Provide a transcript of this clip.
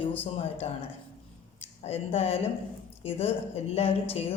ജ്യൂസുമായിട്ടാണ്. എന്തായാലും ഇത് എല്ലാവരും ചെയ്ത്.